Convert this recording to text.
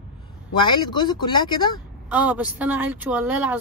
وعيلة جوزك كلها كده؟ آه بس أنا عيلتي والله العظيم.